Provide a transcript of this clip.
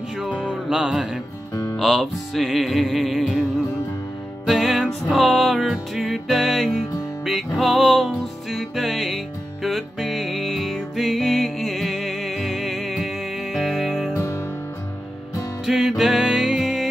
Your life of sin. Then start today, because today could be the end. Today.